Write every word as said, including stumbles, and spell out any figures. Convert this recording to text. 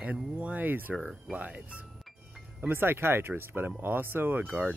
and wiser lives. I'm a psychiatrist, but I'm also a gardener.